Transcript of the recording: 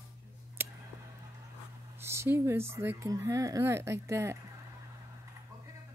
She was licking her like that.